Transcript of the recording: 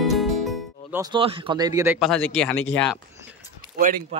दोस्तों এখন এদিকে দেখ পাছা যে কি হানি কি वेडिंग।